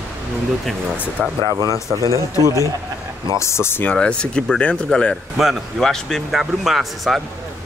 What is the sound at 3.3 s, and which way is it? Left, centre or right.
Speech, left.